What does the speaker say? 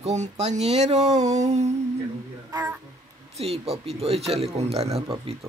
Compañero. Sí, papito, échale con ganas, papito.